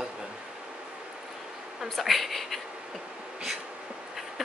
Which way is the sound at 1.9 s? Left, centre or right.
Centre.